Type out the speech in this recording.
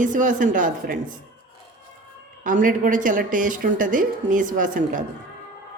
నీసు వాసన రాదు ఫ్రెండ్స్. ఆమ్లెట్ కూడా చాలా టేస్ట్ ఉంటుంది, నీసు వాసన రాదు.